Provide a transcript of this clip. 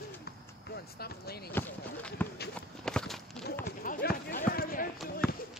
Jordan, stop leaning so hard. How's that eventually?